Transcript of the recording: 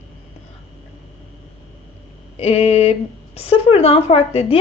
Sıfırdan farklı.